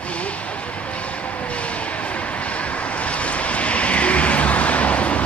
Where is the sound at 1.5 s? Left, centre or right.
Left.